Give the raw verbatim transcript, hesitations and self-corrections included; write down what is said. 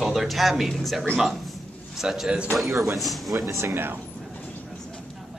Hold our tab meetings every month, such as what you are witnessing now.